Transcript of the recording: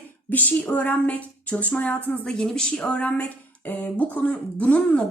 Bir şey öğrenmek, çalışma hayatınızda yeni bir şey öğrenmek, bu konu bununla.